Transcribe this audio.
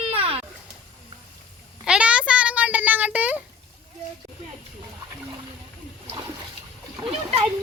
എടാ, സാധനം കൊണ്ടുതന്നെ അങ്ങോട്ട്.